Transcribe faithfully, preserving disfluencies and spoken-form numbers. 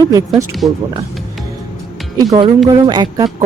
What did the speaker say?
Breakfast করব না। এই গরম গরম এক কাপ।